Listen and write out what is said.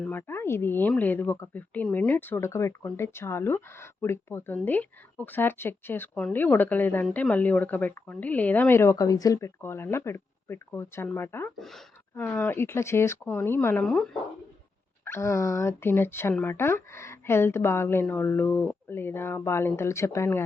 అనమాట. ఇది ఏం లేదు, ఒక 15 మినిట్స్ ఉడకబెట్టుకుంటే చాలు, ఉడికిపోతుంది. ఒకసారి చెక్ చేసుకోండి, ఉడకలేదంటే మళ్ళీ ఉడకబెట్టుకోండి, లేదా మీరు ఒక విజిల్ పెట్టుకోవాలన్నా పెట్టుకోవచ్చు అనమాట. ఇట్లా చేసుకొని మనము తినచ్చు అనమాట. హెల్త్ బాగలేని వాళ్ళు లేదా బాలింతలు చెప్పాను కదా.